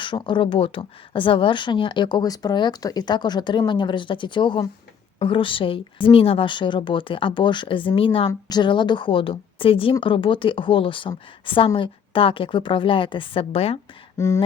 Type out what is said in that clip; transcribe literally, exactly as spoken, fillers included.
Роботу, завершення якогось проєкту і також отримання в результаті цього грошей, зміна вашої роботи або ж зміна джерела доходу. Це дім роботи голосом. Саме так, як ви проявляєте себе,